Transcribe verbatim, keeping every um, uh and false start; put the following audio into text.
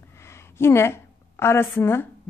Yine arasını